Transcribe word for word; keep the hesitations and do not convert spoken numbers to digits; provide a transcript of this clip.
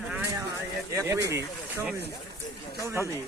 એકવીસ, છવ્વીસ.